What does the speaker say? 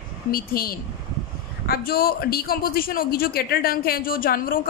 Methane. अब जो decomposition होगी, जो कैटल डंक है, जो जानवरों का।